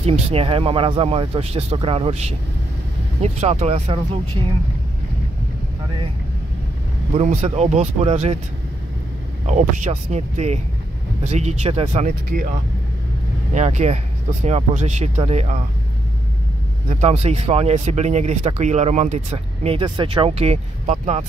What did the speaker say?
Tím sněhem a mrazama je to ještě stokrát horší. Nic, přátelé, já se rozloučím. Tady budu muset obhospodařit a obšťastnit ty řidiče té sanitky a nějak je to s nima pořešit tady a zeptám se jich schválně, jestli byli někdy v takovéhle romantice. Mějte se, čauky, 15.